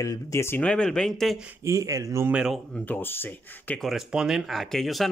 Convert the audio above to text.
El 19, el 20 y el número 12, que corresponden a aquellos.